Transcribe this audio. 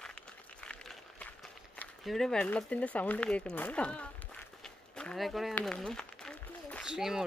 ഇവിടെ വെള്ളത്തിന്റെ സൗണ്ട് കേൾക്കുന്നത് കേട്ടോ. താഴെ കൂടെയാന്ന് തോന്നുന്നു സ്ട്രീം.